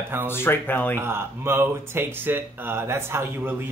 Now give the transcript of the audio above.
Penalty. Straight penalty. Mo takes it. That's how you relieve.